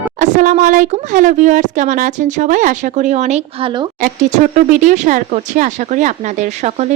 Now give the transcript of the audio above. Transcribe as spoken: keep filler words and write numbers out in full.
আসসালামু আলাইকুম, hello viewers, কেমন আছেন সবাই? আশা করি অনেক ভালো। একটি ছোট্ট ভিডিও শেয়ার করছি, আশা করি আপনাদের সকলের।